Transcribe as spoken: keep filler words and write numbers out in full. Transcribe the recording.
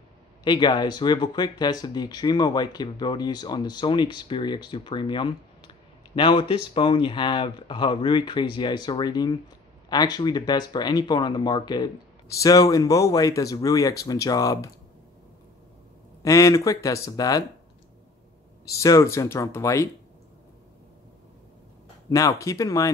Hey guys, so we have a quick test of the extreme low light capabilities on the Sony Xperia X two Premium. Now with this phone you have a really crazy I S O rating, actually the best for any phone on the market. So in low light does a really excellent job. And a quick test of that. So it's gonna turn off the light. Now keep in mind